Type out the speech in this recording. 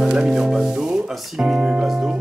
Un La mineur basse Do, un Si diminué basse Do.